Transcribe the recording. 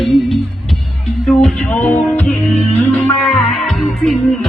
ดูโฉมจินแม่ พิน